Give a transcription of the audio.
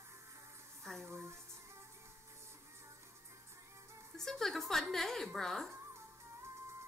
Fireworks. This seems like a fun day, bruh.